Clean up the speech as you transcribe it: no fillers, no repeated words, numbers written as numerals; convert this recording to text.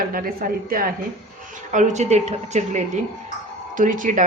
लागणारे साहित्य आहे अळूची देठ चिरलेली, तुरीची डाळ.